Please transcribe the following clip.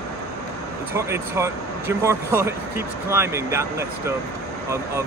It's hard. Jim Harbaugh keeps climbing that list of